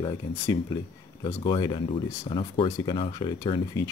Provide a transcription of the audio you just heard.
I can simply just go ahead and do this. And of course, you can actually turn the feature.